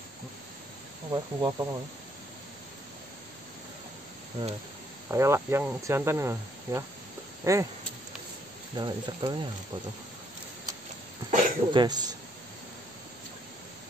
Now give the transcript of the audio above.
Apa gua apa? Nah, ayolah yang jantan ya. Jangan dicekelnya apa tuh? Tuh guys.